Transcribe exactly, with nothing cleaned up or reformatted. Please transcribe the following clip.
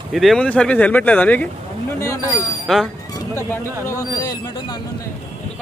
ఇదేముంది service? Helmet లేదా మీకు? ఆ? బండి కూడా వస్తుంది, హెల్మెట్ ఉంది, అన్నీ ఉన్నాయి.